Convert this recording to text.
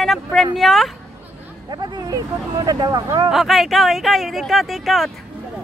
Ng premyo? Dapat iikot muna daw ako. Okay, ikaw, ikot, ikot.